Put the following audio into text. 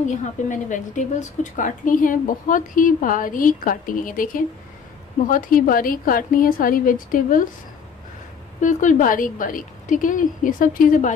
यहाँ पे मैंने वेजिटेबल्स कुछ काट ली हैं, बहुत ही बारीक काटी हैं, ये देखें बहुत ही बारीक काटनी है सारी वेजिटेबल्स, बिल्कुल बारीक बारीक, ठीक है। ये सब चीज़ें बारीक।